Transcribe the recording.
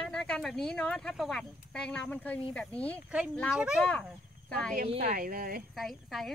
หน้าการแบบนี้เนาะถ้าประวัติแปลงเรามันเคยมีแบบนี้ เคยมี เราก็ใส่ เตรียมใส่เลย ใส่